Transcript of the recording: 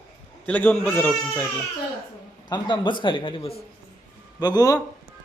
तिला घेऊन बस जरा उठून साईडला. थांब थांब, बस खाली, खाली बस. बघू.